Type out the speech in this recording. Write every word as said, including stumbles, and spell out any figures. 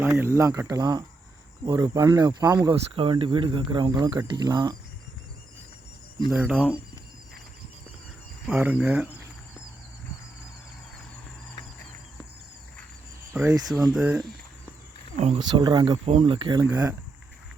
எல்லாம் கட்டலாம். ஒரு பண்ண ஃபார்ம் ஹவுஸ்க்காக வேண்டி வீடு கேட்குறவங்களும் கட்டிக்கலாம். இந்த இடம் பாருங்கள். ப்ரைஸ் வந்து அவங்க சொல்கிறாங்க, ஃபோனில் கேளுங்க.